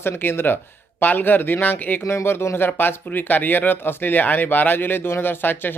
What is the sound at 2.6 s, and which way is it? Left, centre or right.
Speech, left.